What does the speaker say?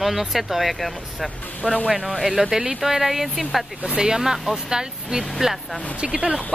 No sé todavía qué vamos a hacer. Bueno, el hotelito era bien simpático. Se llama Hostal Sweet Plaza. Chiquitos los